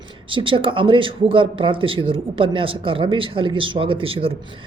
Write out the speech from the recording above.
ಶಿಕ್ಷಕ ಅಮರೇಶ್ ಹೂಗಾರ್ ಪ್ರಾರ್ಥಿಸಿದರು. ಉಪನ್ಯಾಸಕ ರಮೇಶ್ ಹಲಗಿ ಸ್ವಾಗತಿಸಿದರು.